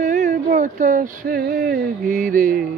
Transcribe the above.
বাতাসে ঘিরে।